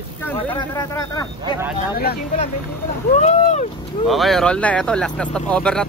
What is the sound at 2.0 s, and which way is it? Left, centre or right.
Speech, left.